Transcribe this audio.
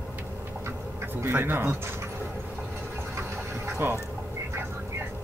そこいるな。行くか。